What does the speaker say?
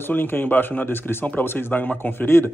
O link aí embaixo na descrição para vocês darem uma conferida.